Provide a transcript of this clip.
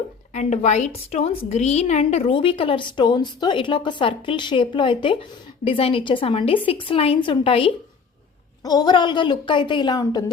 And white stones, green and ruby colour స్టోన్స్తో ఇట్లా ఒక సర్కిల్ షేప్లో అయితే డిజైన్ ఇచ్చేసామండి. 6 లైన్స్ ఉంటాయి. ఓవరాల్గా లుక్ అయితే ఇలా ఉంటుంది.